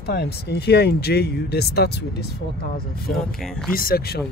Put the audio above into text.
Times in here in JU, they start with this 4,000 for B section.